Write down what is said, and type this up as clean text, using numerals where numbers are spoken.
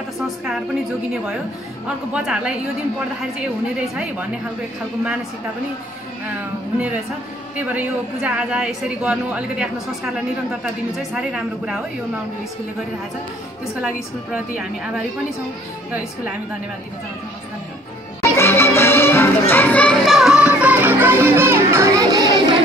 संस्कार पनि जोगिने भयो। अर्को बच्चाहरूलाई यो दिन पढ्दाखेरि चाहिँ ए हुने रहेछ है भन्ने खालको एक खालको मानसिकता पनि हुने रहेछ। त्यही भएर यो पूजाआजा यसरी गर्नु, अलिकति आफ्नो संस्कारलाई निरन्तरता दिनु चाहिँ साह्रै राम्रो कुरा हो। यो माउन्ट भ्यू स्कुलले गरिरहेछ, त्यसको लागि स्कुलप्रति हामी आभारी पनि छौँ र स्कुललाई हामी धन्यवाद दिन चाहन्छौँ। हस्, धन्यवाद।